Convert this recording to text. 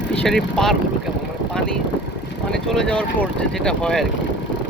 Fishery পাড়গুলো কেমন, মানে পানি চলে যাওয়ার পর যেটা হয় আর কি।